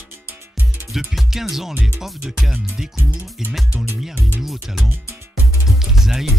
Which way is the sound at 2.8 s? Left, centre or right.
Centre.